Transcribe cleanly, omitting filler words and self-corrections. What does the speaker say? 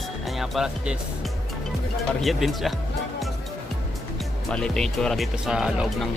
Ayan nga pala si Jess. Pareha din siya. Bali ito yung itsura dito sa loob ng